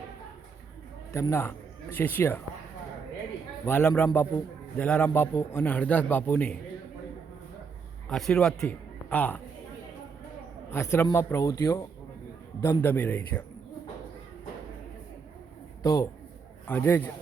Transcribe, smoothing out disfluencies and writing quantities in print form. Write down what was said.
તેમના શિષ્ય વાલમરામ બાપુ, જલારામ બાપુ અને હરદાસ બાપુની આશીર્વાદથી આ આશ્રમમાં પ્રવૃત્તિઓ ધમધમી રહી છે. તો આજે જ.